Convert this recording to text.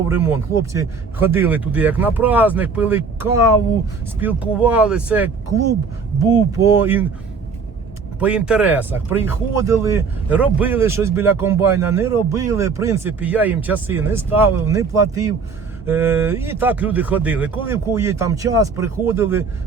Ремонт. Хлопці ходили туди як на праздник, пили каву, спілкувалися. Клуб був по інтересах. Приходили, робили щось біля комбайна, не робили. В принципі, я їм часи не ставив, не платив. І так люди ходили. Коли в кого є там час, приходили.